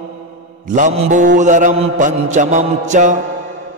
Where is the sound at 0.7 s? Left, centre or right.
Right.